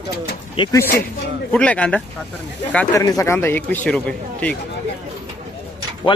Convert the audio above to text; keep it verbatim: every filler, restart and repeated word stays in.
एकवीसशे. कुठला आहे कांदा? कातरणीचा कांदा, एकवीसशे रुपये. ठीक.